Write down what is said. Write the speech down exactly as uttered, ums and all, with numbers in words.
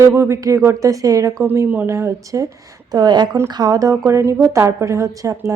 লেবু বিক্রি করতেছে এরকমই মনে হচ্ছে। তো এখন খাওয়া দাওয়া করে নিব, তারপরে হচ্ছে আপনার।